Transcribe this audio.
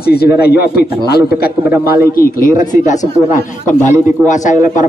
Saudara Yopi terlalu dekat kepada Maliki, clearance tidak sempurna, kembali dikuasai oleh para